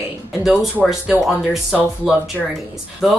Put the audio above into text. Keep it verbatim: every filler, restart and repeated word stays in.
And those who are still on their self-love journeys. Those